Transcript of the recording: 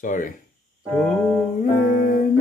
Sorry. Do, re,